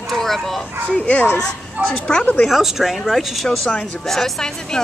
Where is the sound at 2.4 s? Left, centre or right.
Centre.